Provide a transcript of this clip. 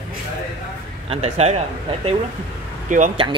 Anh tài xế là thấy tiếu lắm, kêu ông chặn.